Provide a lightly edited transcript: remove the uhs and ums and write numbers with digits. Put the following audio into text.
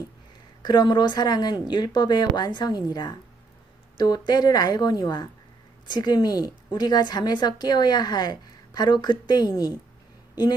그러므로 사랑은 율법의 완성이니라. 또 때를 알거니와 지금이 우리가 잠에서 깨어야 할 바로 그때이니 이는.